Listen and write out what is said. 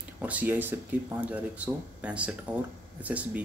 और CISF के 5165 और SSB।